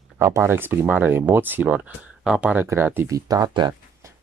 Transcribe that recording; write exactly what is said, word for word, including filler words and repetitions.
Apare exprimarea emoțiilor, apare creativitatea.